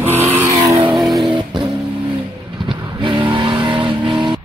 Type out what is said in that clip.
(no speech)